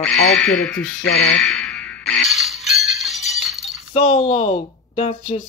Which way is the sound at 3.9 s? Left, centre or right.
Centre.